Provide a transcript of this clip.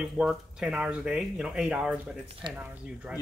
Work 10 hours a day, 8 hours, but it's 10 hours you drive.